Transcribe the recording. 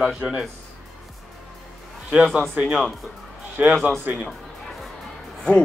La jeunesse, chères enseignantes, chers enseignants, vous,